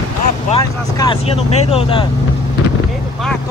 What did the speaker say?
Rapaz, umas casinhas no meio do mato.